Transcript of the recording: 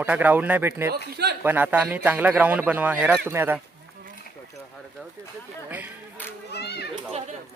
मोठा ग्राउंड नाही भेटणार, पण आता आम्ही चांगला ग्राउंड बनवा. हेरा तुम्ही आता.